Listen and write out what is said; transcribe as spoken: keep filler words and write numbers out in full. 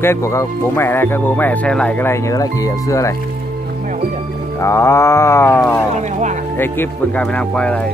Kết của các bố mẹ này, các bố mẹ xem lại cái này nhớ lại kỷ niệm xưa này. Đó. Ekip Vườn Ca Việt Nam quay lại.